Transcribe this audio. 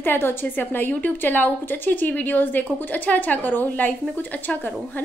है तो अच्छे से अपना यूट्यूब चलाओ, कुछ अच्छी अच्छी वीडियोस देखो, कुछ अच्छा अच्छा करो, लाइफ में कुछ अच्छा करो, है।